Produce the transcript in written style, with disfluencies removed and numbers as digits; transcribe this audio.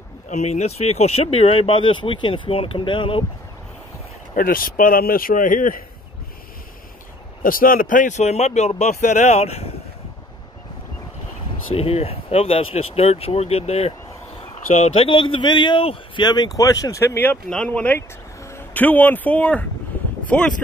I mean, this vehicle should be ready by this weekend if you want to come down. Oh, there's a spot I missed right here. That's not the paint, so they might be able to buff that out. Let's see here. Oh, that's just dirt, so we're good there. So take a look at the video. If you have any questions, hit me up, 918-214-43.